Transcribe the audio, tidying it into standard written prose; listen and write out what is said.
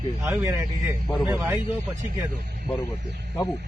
આવી વેરાયટી છે. તમે વાવી દો પછી કહેજો. બરોબર છે બાબુ.